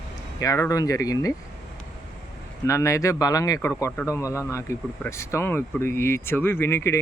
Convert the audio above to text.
ఏడవడం జరిగింది. నన్నైతే బలంగా ఇక్కడ కొట్టడం వల్ల నాకు ఇప్పుడు ప్రస్తుతం ఇప్పుడు ఈ చెవి వినికిడి.